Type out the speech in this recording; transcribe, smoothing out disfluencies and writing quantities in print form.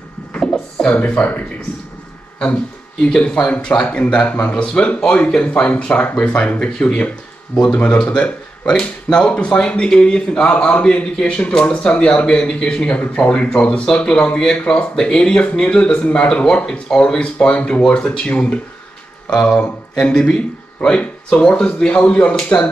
75 degrees. And you can find track in that manner as well, or you can find track by finding the QDM. Both the methods are there, right? Now to find the ADF in RBI indication, to understand the RBI indication, you have to probably draw the circle around the aircraft. The ADF needle doesn't matter what, it's always point towards the tuned NDB, right? So how will you understand